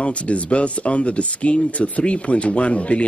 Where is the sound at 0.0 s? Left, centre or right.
Left.